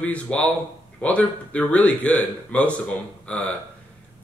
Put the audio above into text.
While they're really good, most of them.